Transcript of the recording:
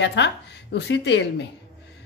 था उसी तेल में।